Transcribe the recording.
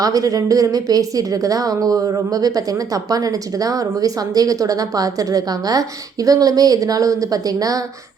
காவேரி ரெண்டு பேருமே பேசிகிட்டு இருக்குதா அவங்க ரொம்பவே பார்த்திங்கன்னா தப்பாக நினச்சிட்டு தான் ரொம்பவே சந்தேகத்தோடு தான் பார்த்துட்டு இருக்காங்க. இவங்களுமே எதுனாலும் வந்து பார்த்திங்கன்னா.